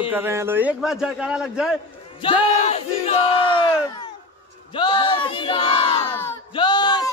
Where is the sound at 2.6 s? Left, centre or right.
Left.